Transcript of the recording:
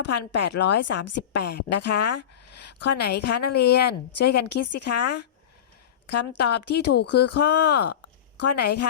9838 นะคะ ข้อไหนคะนักเรียนช่วยกันคิดสิคะ คำตอบที่ถูกคือข้อไหนคะ?